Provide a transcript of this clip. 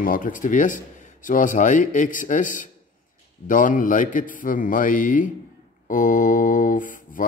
Maklikste wees. So as hy x is, dan lyk dit vir my of wat.